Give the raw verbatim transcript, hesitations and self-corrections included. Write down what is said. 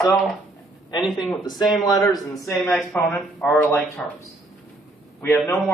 So anything with the same letters and the same exponent are like terms. We have no more.